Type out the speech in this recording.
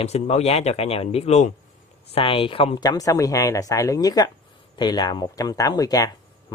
Em xin báo giá cho cả nhà mình biết luôn. Size 0.62 là size lớn nhất á, thì là 180k.